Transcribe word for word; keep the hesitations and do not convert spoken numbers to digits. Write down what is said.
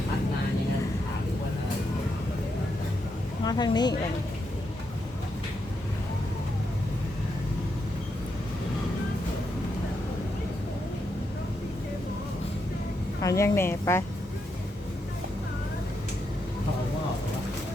มาทางนี้บัดนี้ เอายังแหน่ไป เขาว่า